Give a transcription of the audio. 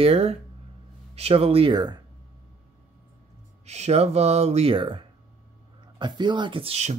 Chevalier. Chevalier. I feel like it's